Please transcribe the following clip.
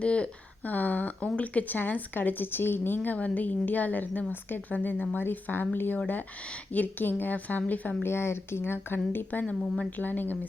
உங்களுக்கு சான்ஸ் கிடச்சிச்சி, நீங்கள் வந்து இந்தியாவிலேருந்து மஸ்கட் வந்து இந்த மாதிரி ஃபேமிலியோடு இருக்கீங்க, ஃபேமிலியாக இருக்கீங்கன்னா கண்டிப்பாக இந்த மூமெண்ட்லாம் நீங்கள் மிஸ்.